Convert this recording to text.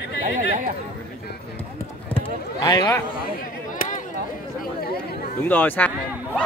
Hay quá. Đúng rồi, sao?